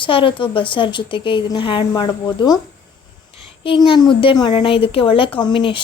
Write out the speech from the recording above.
ಸಾರು ಅಥವಾ ಬಸ್ಸಾರು ಜೊತೆಗೆ ಇದನ್ನು ಆ್ಯಡ್ ಮಾಡ್ಬೋದು. ಈಗ ನಾನು ಮುದ್ದೆ ಮಾಡೋಣ, ಇದಕ್ಕೆ ಒಳ್ಳೆ ಕಾಂಬಿನೇಷನ್.